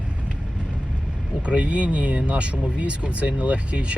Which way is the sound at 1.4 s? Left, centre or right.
Right.